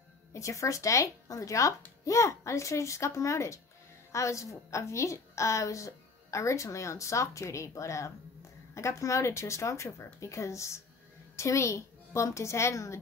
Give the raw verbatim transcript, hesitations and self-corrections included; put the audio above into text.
It's your first day on the job? Yeah, I literally just got promoted. I was I've used, I was originally on sock duty, but um, I got promoted to a stormtrooper because Timmy bumped his head on the